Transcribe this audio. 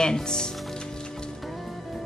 Ends.